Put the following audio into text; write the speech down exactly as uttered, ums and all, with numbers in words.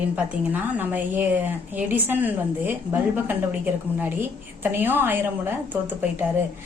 பார்த்தீங்கன்னா, நம்ம எ எடிசன் வந்து பல்பை கண்டுபிடிக்கிறதுக்கு முன்னாடி எத்தனையோ ஆயிரம் முறை தோற்று போயிட்டாரு.